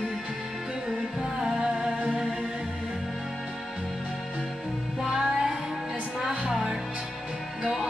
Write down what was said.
Goodbye. Why does my heart go